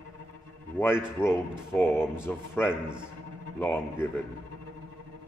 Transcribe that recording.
White-robed forms of friends long given.